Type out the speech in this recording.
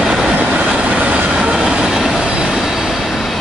(no speech)